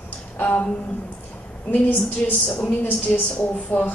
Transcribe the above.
Ministries of